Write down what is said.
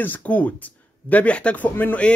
Coat. ده بيحتاج فوق منه إيه؟